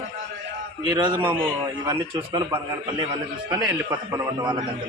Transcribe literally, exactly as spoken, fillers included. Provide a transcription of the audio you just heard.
ఈ రోజు మేము ఇవన్నీ చూసుకొని, బనగానపల్లి ఇవన్నీ చూసుకొని వెళ్ళిపోతాం అనమాట వాళ్ళ దగ్గర.